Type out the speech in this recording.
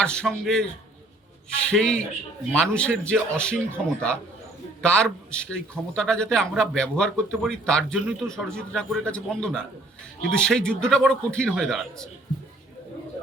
সঙ্গে সেই মানুষের যে অসীম ক্ষমতা, তার সেই ক্ষমতাটা যাতে আমরা ব্যবহার করতে পারি, তার জন্যই তো সরস্বতী ঠাকুরের কাছে বন্দনা। কিন্তু সেই যুদ্ধটা বড় কঠিন হয়ে দাঁড়াচ্ছে।